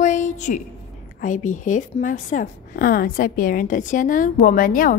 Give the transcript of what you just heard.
规矩。I behave myself. 啊，在别人的家呢，我们要。